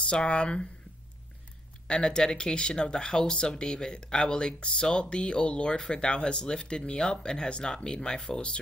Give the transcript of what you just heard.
Psalm and a dedication of the house of David. I will exalt thee, O Lord, for thou hast lifted me up and hast not made my foes to